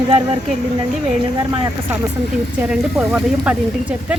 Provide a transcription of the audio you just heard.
గారి వరకు వెళ్ళిందండి. వేణుగారు మా యొక్క సమస్యను తీర్చారండి. ఉదయం 10ంటికి చెప్తే.